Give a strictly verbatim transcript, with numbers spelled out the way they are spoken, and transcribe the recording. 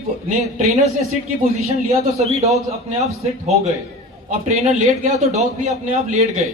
ने ट्रेनर्स ने सिट की पोजीशन लिया तो सभी डॉग्स अपने आप सिट हो गए। अब ट्रेनर लेट गया तो डॉग भी अपने आप लेट गए।